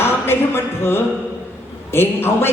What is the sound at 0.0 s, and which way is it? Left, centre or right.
A man's voice, left.